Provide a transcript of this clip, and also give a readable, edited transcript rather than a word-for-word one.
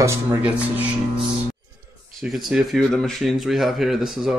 Customer gets his sheets. So you can see a few of the machines we have here. This is our